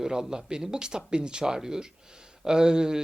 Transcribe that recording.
Allah beni. Bu kitap beni çağırıyor.